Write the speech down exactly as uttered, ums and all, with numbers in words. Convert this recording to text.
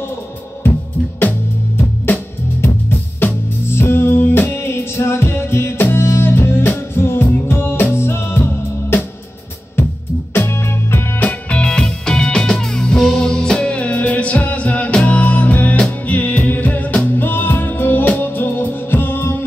숨이 차게 기대를 품고서 꽃들을 찾아가는 길은 멀고도.